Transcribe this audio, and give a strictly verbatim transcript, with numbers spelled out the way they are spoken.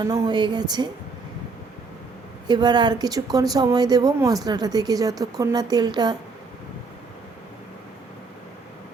হয়ে গেছে। এবার আর কিছুক্ষণ সময় দেব মশলাটা থেকে যতক্ষণ না তেলটা।